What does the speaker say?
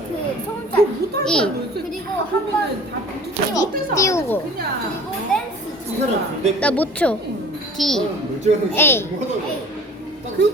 그 소문자 E. 그리고 한 번 띄우고. 그리고 댄스. 나 못 쳐. D A. A.